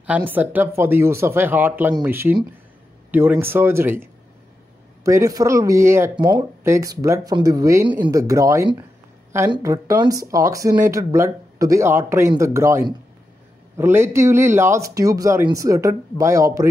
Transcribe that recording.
And set up for the use of a heart-lung machine during surgery. Peripheral VA ECMO takes blood from the vein in the groin and returns oxygenated blood to the artery in the groin. Relatively large tubes are inserted by operating.